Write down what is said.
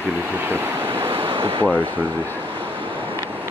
Или сейчас купаются здесь.